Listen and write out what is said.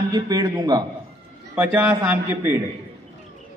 के पेड़ दूंगा, 50 आम के पेड़।